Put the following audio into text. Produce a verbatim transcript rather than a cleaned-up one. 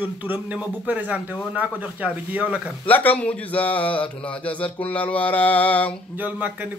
Yoon turam ne ma bu présenté woo naa ko jox caabi ji, yow la kan? Laka mujizatun ajazat kullal wara. Njol Màkka ni.